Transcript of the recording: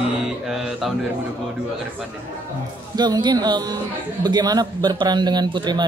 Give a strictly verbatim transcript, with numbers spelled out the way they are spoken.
uh, tahun dua ribu dua puluh dua ke depannya. Enggak, mungkin um, bagaimana berperan dengan Putri.